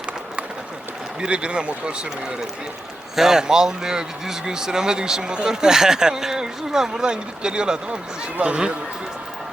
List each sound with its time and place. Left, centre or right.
1.2 s speech: centre
3.2 s speech: centre